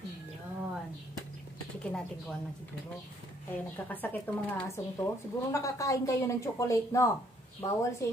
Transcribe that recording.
Ayan. Checkin natin kung ano siguro. Kaya nagkakasakit itong mga asong to. Siguro nakakain kayo ng chocolate, no? Bawal sa